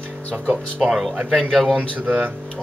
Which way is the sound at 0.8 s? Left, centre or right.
Centre.